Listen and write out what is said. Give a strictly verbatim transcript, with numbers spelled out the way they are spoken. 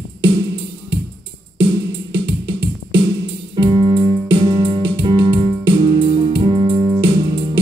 (no speech)